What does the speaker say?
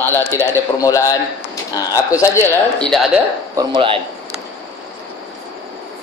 Tidak ada permulaan. Apa sajalah, tidak ada permulaan.